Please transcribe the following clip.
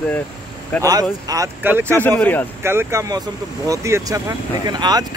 आज कल का मौसम तो बहुत ही अच्छा था, लेकिन आज।